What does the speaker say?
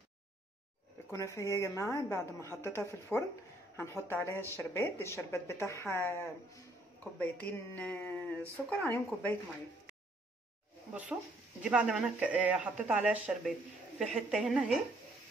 الكنافه هي يا جماعة بعد ما حطيتها في الفرن هنحط عليها الشربات. الشربات بتاعها كوبايتين سكر عليهم كوباية مية. بصوا دي بعد ما أنا حطيت عليها الشربات في حتة هنا اهي.